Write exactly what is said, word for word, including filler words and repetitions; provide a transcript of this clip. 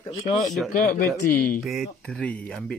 Short dekat bateri. Bateri. Ambil.